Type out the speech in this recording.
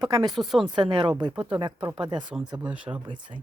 Поки ми тут сонце не роби, потім як пропаде сонце, будеш робити. Сань.